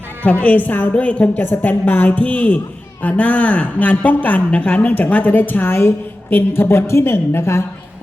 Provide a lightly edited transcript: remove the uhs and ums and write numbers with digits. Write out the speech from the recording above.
ของเอซาวด้วยคงจะ standby ที่หน้างานป้องกันนะคะ เนื่องจากว่าจะได้ใช้เป็นขบวนที่1นะคะ